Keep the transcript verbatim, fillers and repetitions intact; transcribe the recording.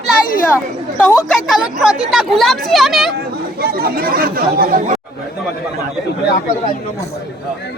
લાવી હે. તો હું કઈ તાલુક પ્રોતીના ગુલામ છીએ અમે?